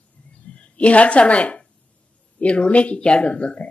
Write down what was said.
कि हर समय ये रोने की क्या जरूरत है।